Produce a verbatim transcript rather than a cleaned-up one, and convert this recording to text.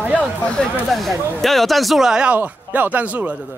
要有团队作战的感觉，要有战术了，要要有战术了，对不对？